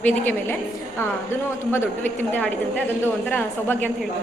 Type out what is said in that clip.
ವೇದಿಕೆ ಮೇಲೆ. ಅದನ್ನು ತುಂಬ ದೊಡ್ಡ ವ್ಯಕ್ತಿ ಮುಂದೆ ಹಾಡಿದಂತೆ, ಅದೊಂದು ಒಂಥರ ಸೌಭಾಗ್ಯ ಅಂತ ಹೇಳ್ಬೋದು.